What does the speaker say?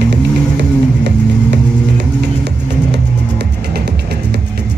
(no speech)